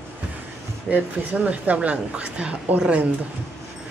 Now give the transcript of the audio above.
El piso no está blanco, está horrendo.